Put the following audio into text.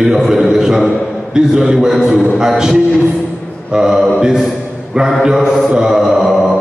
Area of education. This is the only way to achieve this grandiose.